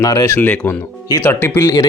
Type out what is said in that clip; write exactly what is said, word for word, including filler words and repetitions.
നറേഷനിലേക്ക് വന്നു. ഈ തട്ടിപ്പിൽ.